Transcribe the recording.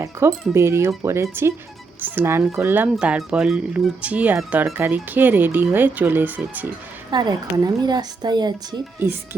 দেখো বেরিয়েও পড়েছি, স্নান করলাম, তারপর লুচি আর তরকারি খেয়ে রেডি হয়ে চলে এসেছি। আর এখন আমি রাস্তায় আছি।